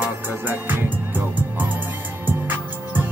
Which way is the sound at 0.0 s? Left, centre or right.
Right.